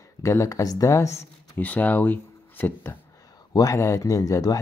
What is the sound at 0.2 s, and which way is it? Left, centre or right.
Speech, left.